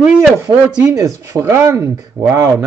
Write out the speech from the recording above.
3 of 14 is Frank. Wow,